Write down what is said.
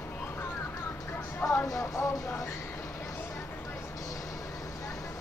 Oh no, oh gosh.